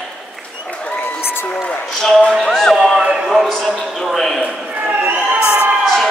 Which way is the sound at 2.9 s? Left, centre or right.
Centre.